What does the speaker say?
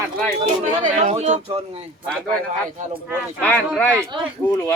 านไร่ภูหลวงนะ โพสต์ชุมชนไง ฝากด้วยนะครับ ถ้าลงโพสต์ใน บ้านไร่ภูหลวง